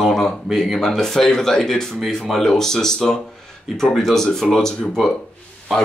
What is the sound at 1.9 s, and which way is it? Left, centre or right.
Speech, centre.